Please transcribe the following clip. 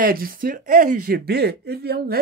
LED ser RGB, ele é um